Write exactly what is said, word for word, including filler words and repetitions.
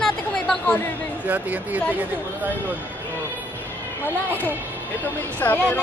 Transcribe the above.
Natin kung may ibang color ba yun. Kaya tingin, tingin, tingin, tingin. Punta tayo doon. Oh. Wala eh. Ito may isa, Ayan, pero.